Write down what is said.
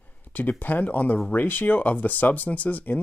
to depend on the ratio of the substances in